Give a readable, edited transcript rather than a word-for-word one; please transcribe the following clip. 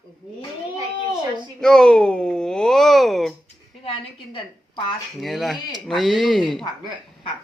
โอ้โห โอ้โห พี่แทนนี่กินแต่ปลา ไงล่ะนี่ ผักด้วยผัก.